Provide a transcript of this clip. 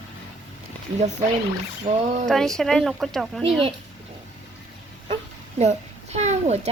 อีลเฟนเฟ ตอนนี้ฉันได้นกกระจอกมา นี่ไง แล้ว เดี๋ยวถ้าหัวใจ